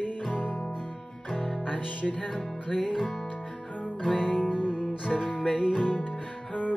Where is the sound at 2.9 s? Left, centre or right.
Centre.